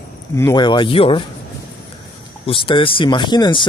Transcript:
Nueva York. Ustedes imagínense.